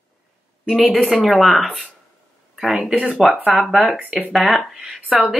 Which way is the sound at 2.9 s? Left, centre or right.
Right.